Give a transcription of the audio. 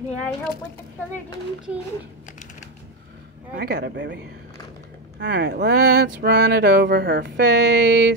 May I help with the color change? I got it, baby. All right, let's run it over her face.